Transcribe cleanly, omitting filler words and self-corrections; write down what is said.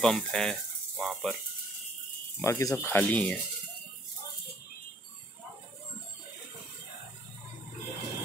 Pump है वहाँ पर, बाकी सब खाली ही है।